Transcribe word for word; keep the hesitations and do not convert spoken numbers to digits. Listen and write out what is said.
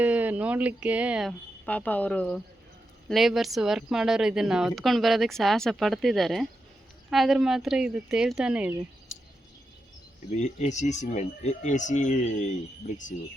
ನೋಡಲಿಕ್ಕೆ ಪಾಪ ಅವರು ಲೇಬರ್ಸ್ ವರ್ಕ್ ಮಾಡೋರು ಇದನ್ನ ಹೊತ್ಕೊಂಡು ಬರೋದಕ್ಕೆ ಸಾಹಸ ಪಡ್ತಿದ್ದಾರೆ. ಆದ್ರೆ ಮಾತ್ರ ಇದು ತೇಲ್ತಾನೆ ಇದೆ. ಇದು A C cement, A C bricks ಇವು.